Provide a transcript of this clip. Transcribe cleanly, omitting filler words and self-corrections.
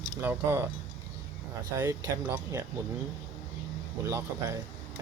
เราก็ ใช้ clamp lock เนี่ยหมุน หมุนล็อกเข้าไป